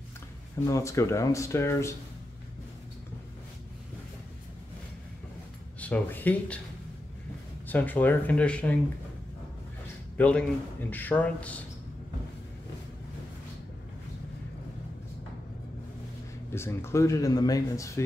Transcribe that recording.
And then let's go downstairs. So heat, central air conditioning, building insurance is included in the maintenance fee.